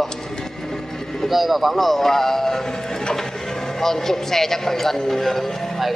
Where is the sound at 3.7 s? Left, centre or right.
Centre.